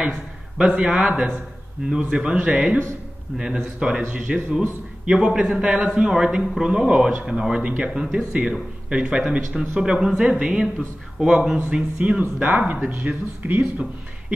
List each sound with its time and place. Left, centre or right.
0.0 s a man's voice: right
12.2 s speech: right